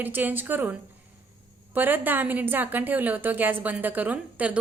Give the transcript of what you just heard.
Change करून परत 10 minute झाकण ठेवलं होतं गॅस बंद करून. तर.